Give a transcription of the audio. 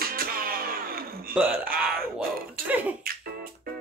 But I won't.